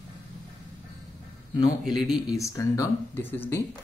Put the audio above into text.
No LED is turned on. This is the